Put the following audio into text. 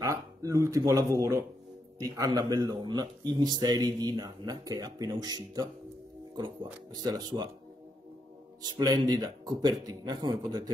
All'ultimo lavoro di Anna Bellon, I misteri di Inanna, che è appena uscito. Eccolo qua, questa è la sua splendida copertina, come potete